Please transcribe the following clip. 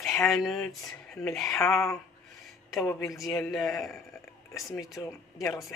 الحانوت، ملحة، التوابل ديال سميتو ديال راس.